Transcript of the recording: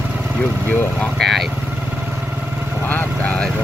Vườn dừa Mỏ Cày quá trời luôn.